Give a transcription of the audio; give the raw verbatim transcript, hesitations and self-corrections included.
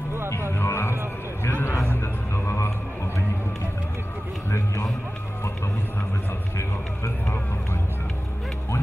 Ich rola wiele razy decydowała o wyniku bitwy. Legion pod dowództwem Wysockiego przetrwał do końca.